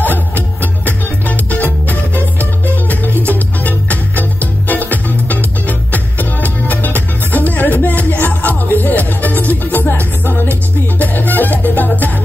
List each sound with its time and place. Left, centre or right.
0.0 s music: left